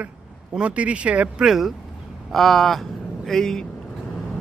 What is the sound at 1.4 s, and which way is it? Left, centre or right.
Speech, centre.